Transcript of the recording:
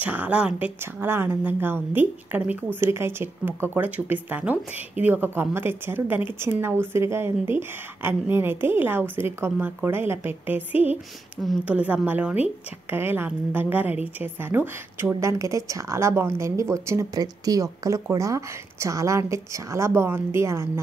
చాలా అంటే చాలా ఆనందంగా ఉంది. ఇక్కడ మీకు ఉసిరికాయ చెట్టు మొక్క కూడా చూపిస్తాను. ఇది ఒక కొమ్మ తెచ్చారు, దానికి చిన్న ఉసిరికాయ ఉంది. అండ్ నేనైతే ఇలా ఉసిరి కొమ్మ కూడా ఇలా పెట్టేసి తులసమ్మలోని చక్కగా ఇలా అందంగా రెడీ చేశాను. చూడ్డానికైతే చాలా బాగుందండి. వచ్చిన ప్రతి ఒక్కరు కూడా చాలా అంటే చాలా బాగుంది అని అన్నారు.